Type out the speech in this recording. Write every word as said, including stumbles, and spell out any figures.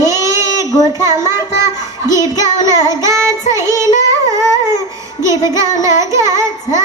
हे गोर्खामा त गीत गाउन गएको छैन, गीत गाउन गएको।